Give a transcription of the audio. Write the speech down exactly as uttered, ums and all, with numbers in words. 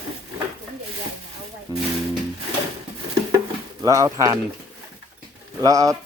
ถุงใหญ่ๆนะเอาไว้ อืม เราเอาถ่าน เราเอา